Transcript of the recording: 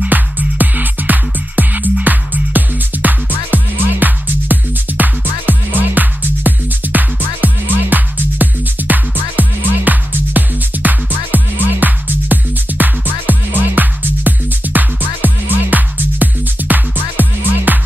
(no speech)